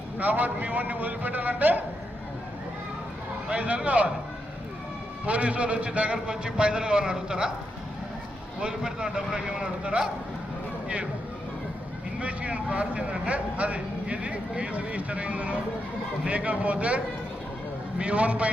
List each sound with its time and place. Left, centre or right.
0.2 s a man's voice: right
3.5 s speech: right
5.2 s a man's voice: right
8.6 s speech: centre
12.2 s speech: right